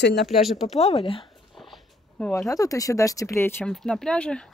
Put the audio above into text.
Сегодня на пляже поплавали. Вот, а тут еще даже теплее, чем на пляже.